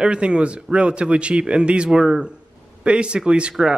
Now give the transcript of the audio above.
Everything was relatively cheap, and these were basically scrap.